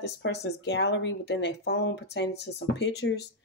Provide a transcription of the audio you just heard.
This person's gallery within their phone pertaining to some pictures.